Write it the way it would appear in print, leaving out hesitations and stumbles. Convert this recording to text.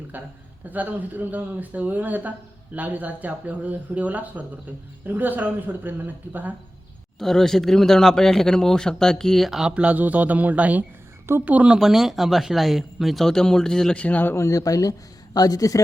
करा. तर आता मग शेतकरी मित्रांनो, जास्त वेळ न घेता लागलीच आजच्या आपल्या व्हिडिओला सुरुवात करतोय. तर व्हिडिओ सर्वांनी शेवटपर्यंत नक्की पहा. तर शेतकरी मित्रांनो, आपण या ठिकाणी बघू शकता की आपला जो चौथा मोल्ट आहे तो पूर्णपणे बसलेला आहे. म्हणजे चौथ्या मोल्टचे लक्षण म्हणजे पाहिले जे तिसऱ्या.